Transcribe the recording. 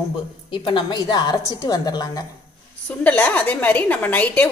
இப்போ நம்ம இதை அரைச்சிட்டு வந்துடலாங்க. சுண்டலை அதே மாதிரி நம்ம நைட்டே.